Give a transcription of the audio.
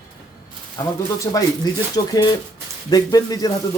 আমার কথা হচ্ছে ভাই, নিজের চোখে দেখবেন, নিজের হাতে।